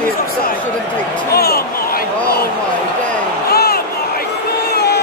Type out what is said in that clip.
That shouldn't take too long. Oh my day. Oh my God!